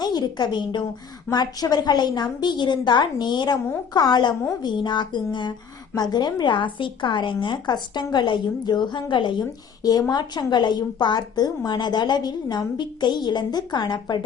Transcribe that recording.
இருக்க வேண்டும். மற்றவர்களை நம்பி இருந்தா நேரமும் காலமும் வீணாகுங்க. மகரம் ராசிக்காரங்க கஷ்டங்களையும் துரோகங்களையும் ஏமாற்றங்களையும் பார்த்து மனதளவில் நம்பிக்கை இழந்து காணப்படுறாங்க.